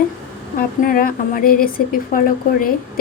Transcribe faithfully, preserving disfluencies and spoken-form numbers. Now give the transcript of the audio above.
আপনারা আমার এই রেসিপি ফলো করে।